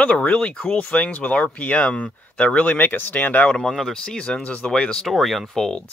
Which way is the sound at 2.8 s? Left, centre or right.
Left.